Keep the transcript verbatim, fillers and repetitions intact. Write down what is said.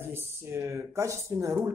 Здесь качественная, руль.